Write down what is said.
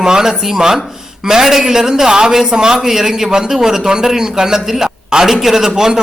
சீமான் மேடையிலிருந்து ஆவேசமாக இறங்கி வந்து ஒரு தொண்டரின் கன்னத்தில் அடிக்கிறது போன்ற.